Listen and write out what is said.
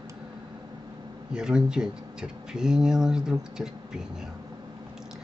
Ерунде. Терпение, наш друг, терпение.